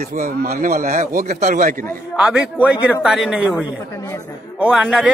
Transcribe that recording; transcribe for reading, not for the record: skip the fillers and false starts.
मारने वाला है वो गिरफ्तार हुआ है कि नहीं? अभी कोई गिरफ्तारी नहीं हुई है। वो अंडर।